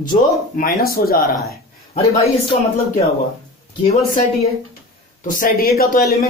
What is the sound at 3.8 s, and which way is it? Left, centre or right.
A man's voice, left.